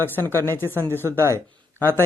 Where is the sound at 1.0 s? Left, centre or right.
Right.